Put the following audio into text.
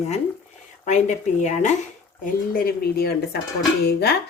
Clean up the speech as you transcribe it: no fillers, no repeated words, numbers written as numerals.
ഞാൻ വൈൻഡപ്പ് ചെയ്യുകയാണ്. എല്ലാവരും വീഡിയോ കണ്ട് സപ്പോർട്ട് ചെയ്യുക.